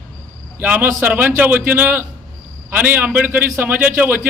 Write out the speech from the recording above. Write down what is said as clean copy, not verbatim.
या आम्हा सर्वांच्या वतीनं आणि आंबेडकरी समाजाच्या वतीनं.